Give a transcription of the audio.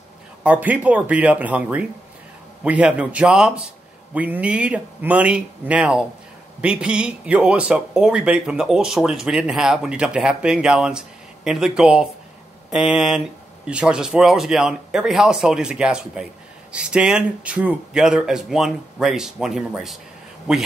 Our people are beat up and hungry. We have no jobs. We need money now. BP, you owe us an oil rebate from the oil shortage we didn't have when you dumped a half billion gallons into the Gulf and you charge us $4 a gallon. Every household needs a gas rebate. Stand together as one race, one human race. We